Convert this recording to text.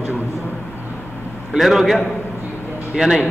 Joule. Clear हो गया या नहीं?